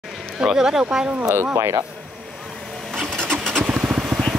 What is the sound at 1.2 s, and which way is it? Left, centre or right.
Speech, right.